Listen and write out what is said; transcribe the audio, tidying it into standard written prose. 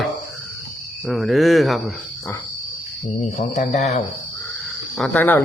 เออเด้อครับอ่ะ นี่ของต่างดาว ต่างดาว